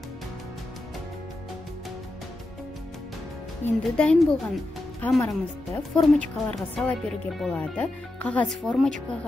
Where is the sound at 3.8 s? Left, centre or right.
Centre.